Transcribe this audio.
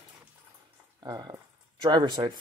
Driver's side